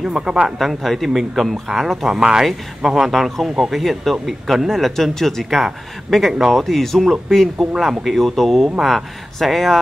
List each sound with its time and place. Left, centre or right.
0.0 s speech: centre
0.6 s speech: centre
3.7 s speech: centre
7.7 s speech: centre